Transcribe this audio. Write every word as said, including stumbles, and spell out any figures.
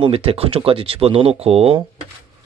밑에 컨총까지 집어넣어 놓고.